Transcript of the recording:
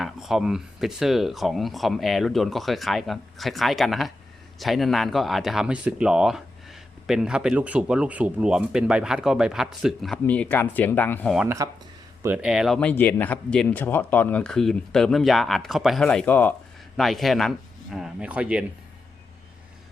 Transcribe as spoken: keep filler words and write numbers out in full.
คอมเพรสเซอร์ของคอมแอร์รถยนต์ก็คล้ายๆกันคล้ายๆกันนะฮะใช้นานๆก็อาจจะทำให้สึกหรอ เป็นถ้าเป็นลูกสูบก็ลูกสูบหลวม เป็นใบพัดก็ใบพัดสึกนะครับ มีอาการเสียงดังหอนนะครับ เปิดแอร์แล้วไม่เย็นนะครับ เย็นเฉพาะตอนกลางคืน เติมน้ำยาอัดเข้าไปเท่าไหร่ก็ได้แค่นั้นอ่าไม่ค่อยเย็น